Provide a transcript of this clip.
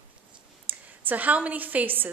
So how many faces